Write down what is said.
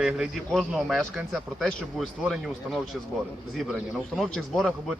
Вигляді кожного мешканця про те, що будуть створені установчі збори, зібрані. На установчих зборах ви будете